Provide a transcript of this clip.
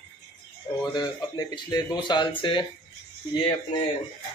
और अपने पिछले 2 साल से ये अपने।